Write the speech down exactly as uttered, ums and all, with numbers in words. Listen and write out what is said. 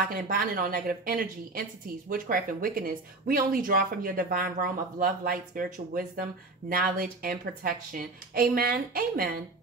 And binding all negative energy, entities, witchcraft, and wickedness. We only draw from your divine realm of love, light, spiritual wisdom, knowledge, and protection. Amen. Amen.